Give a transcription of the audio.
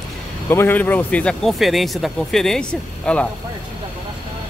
Como eu já falei pra vocês, a conferência da conferência. Olha lá.